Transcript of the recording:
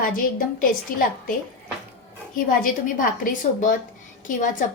भाजी एकदम टेस्टी लागते. ही भाजी तुम्ही भाकरीसोबत किंवा.